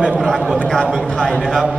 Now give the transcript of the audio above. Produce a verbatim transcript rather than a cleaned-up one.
เป็นปรากฏการณ์เมืองไทยนะครับ